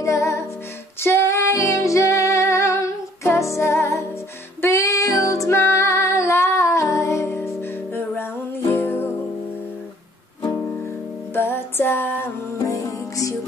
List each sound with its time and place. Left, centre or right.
0.0 s music: left
1.0 s female singing: left
3.3 s music: left
4.6 s female singing: left
10.5 s music: left
12.5 s music: left